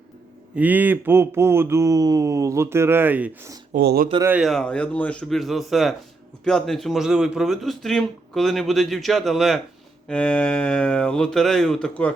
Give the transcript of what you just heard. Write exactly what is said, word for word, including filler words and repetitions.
І по поводу лотереї. О, лотерея, я думаю, що більш за все в п'ятницю, можливо, і проведу стрім, коли не буде дівчат, але е, лотерею таку.